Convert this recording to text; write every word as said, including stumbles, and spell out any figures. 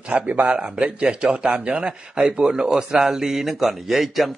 ដ្ឋាភិបាលអាមេរិកចេះចុះតាមអញ្ចឹងណា។ ហើយពួកនៅអូស្ត្រាលីហ្នឹងក៏និយាយចឹង។